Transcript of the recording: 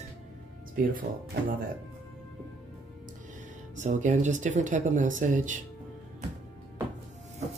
It's beautiful. I love it. So again, just different type of message.